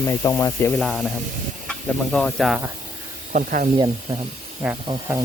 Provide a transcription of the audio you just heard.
ไม่ต้องมาเสียเวลานะครับ แล้วมันก็จะ ค่อนข้างเนียนนะครับ งานค่อนข้าง